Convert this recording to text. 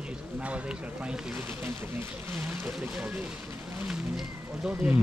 Nowadays are trying to use the same techniques to fix all this. Although they